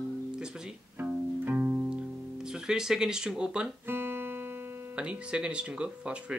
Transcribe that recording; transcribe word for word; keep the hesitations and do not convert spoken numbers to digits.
त्यसपछि त्यसपछि फेरि second string open अनि सेकेन्ड स्ट्रिङको फर्स्ट फ्रेट।